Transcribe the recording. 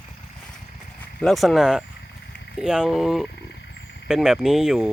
ลักษณะ ยัง เป็นแบบนี้อยู่